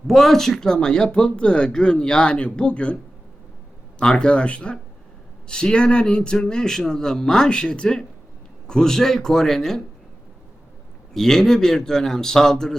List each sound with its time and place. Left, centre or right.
0.1 s speech: centre
11.1 s speech: centre